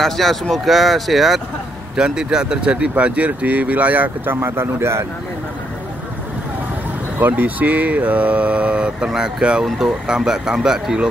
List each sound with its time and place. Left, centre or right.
0.0 s speech: centre; by 4.4 s right
4.4 s speech: right
7.2 s speech: right; by 11.1 s centre